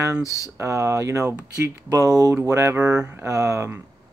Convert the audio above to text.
You know, kick boat, whatever.